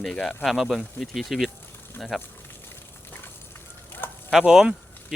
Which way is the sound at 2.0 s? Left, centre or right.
Left.